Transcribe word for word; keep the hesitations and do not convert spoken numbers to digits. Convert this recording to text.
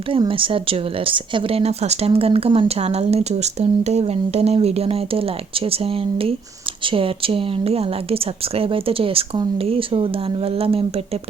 M S R jewellers. ఎవరైనా first time కనుక మన ఛానల్ని చూస్తుంటే వెంటనే వీడియోని అయితే లైక్ చేసేయండి, షేర్ చేయండి, అలాగే సబ్స్క్రైబ్ అయితే చేసుకోండి. సో దానివల్ల మేము పెట్టే.